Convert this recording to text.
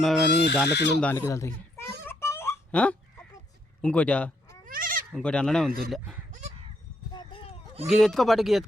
కానీ దాంట్లో పిల్లలు దానికి వెళ్తాయి. ఇంకోటి అందులోనే ఉంది. గిది ఎత్తుకోపాటు, గిది ఎత్తుకో.